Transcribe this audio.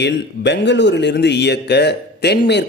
பெங்களூரிலிருந்து இயக்க தென்மேற்கு.